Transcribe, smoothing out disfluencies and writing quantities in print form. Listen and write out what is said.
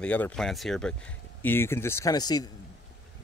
The other plants here, but you can just kind of see.